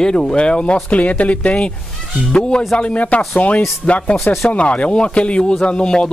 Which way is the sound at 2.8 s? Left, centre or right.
Left.